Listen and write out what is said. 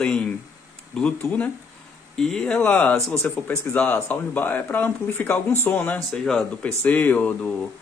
Tem Bluetooth, né? E ela, se você for pesquisar soundbar, é para amplificar algum som, né? Seja do PC ou do